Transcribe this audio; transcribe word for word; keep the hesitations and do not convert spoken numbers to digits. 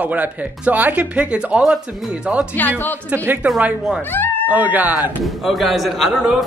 What I pick. So I can pick, it's all up to me. It's all up to you yeah, all up to, to me. Pick the right one. Oh God. Oh guys, and I don't know if